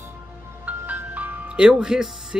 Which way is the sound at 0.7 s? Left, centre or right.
Right.